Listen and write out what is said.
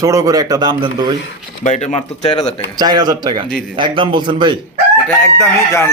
ছোট করে একটা দাম দেন তো ভাই। ভাই, এটা মাত্র 4000 টাকা। 4000 টাকা? জি। একদম বলছেন ভাই? এটা একদমই যান।